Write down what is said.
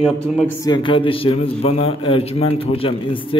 Yaptırmak isteyen kardeşlerimiz bana Ercüment Hocam Instagram.